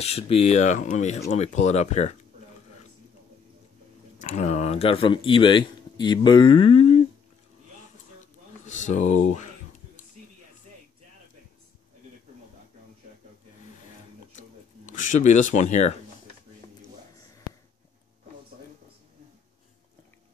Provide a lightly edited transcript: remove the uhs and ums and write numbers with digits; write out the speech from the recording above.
Should be, let me pull it up here. Got it from eBay. eBay. So should be this one here.